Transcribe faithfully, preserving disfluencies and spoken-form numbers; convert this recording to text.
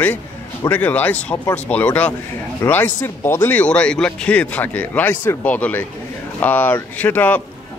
ওটাকে rice hoppers বলে। ওটা রাইসের বদলে ওরা এগুলা খেয়ে থাকে, রাইসের বদলে। আর সেটা।